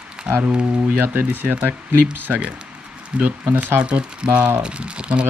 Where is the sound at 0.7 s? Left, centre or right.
Right.